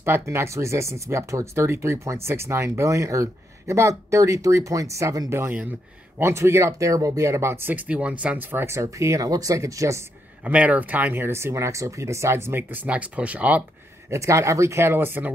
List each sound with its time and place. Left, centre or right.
0.0 s speech: right
7.7 s speech: centre
8.5 s speech: right
10.4 s speech: centre
11.2 s speech: right; by 13.7 s centre
14.1 s speech: right